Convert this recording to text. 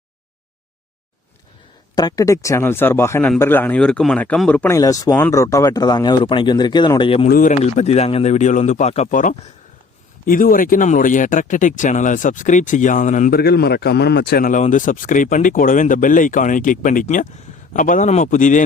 Tractor Tech channel சார்பாக நண்பர்கள் அனைவருக்கும் வணக்கம். விற்பனையில் ஸ்வான் ரோட்டாவேட்டர் தாங்க விற்பனைக்கு வந்திருக்கு. இதனுடைய முழு விவரங்கள் பற்றி தாங்க இந்த வீடியோவில் வந்து பார்க்க போகிறோம். இது வரைக்கும் நம்மளுடைய டிராக்டர்டெக் சேனலை சப்ஸ்கிரைப் செய்யாத நண்பர்கள் மறக்காமல் நம்ம சேனலை வந்து சப்ஸ்கிரைப் பண்ணி கூடவே இந்த பெல் ஐக்கானை கிளிக் பண்ணிக்கங்க. அப்போ தான் நம்ம புதிதே.